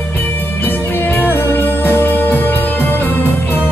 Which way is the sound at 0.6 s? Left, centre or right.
Left.